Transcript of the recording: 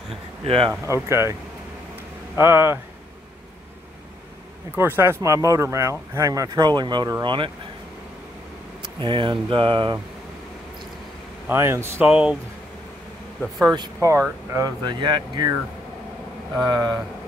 Yeah, okay. Of course, that's my motor mount. Hang my trolling motor on it. And I installed the first part of the YakGear.